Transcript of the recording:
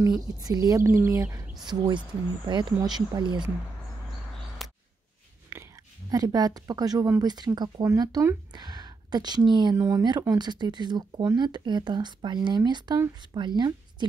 И целебными свойствами, поэтому очень полезно. Ребят, покажу вам быстренько комнату, точнее номер. Он состоит из двух комнат. Это спальное место, спальня.